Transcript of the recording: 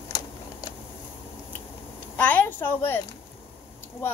That is so good. Well.